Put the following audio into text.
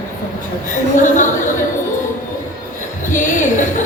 คนครับ พี่